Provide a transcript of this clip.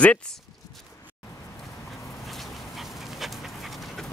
Sitz.